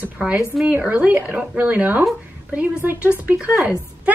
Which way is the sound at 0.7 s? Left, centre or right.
Centre.